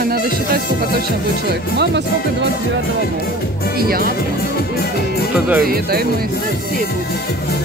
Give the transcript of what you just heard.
Надо считать, сколько точно будет человек. Мама сколько 29-го года. И я буду, и ты, Ну, тогда и это, и мы. Да все будут.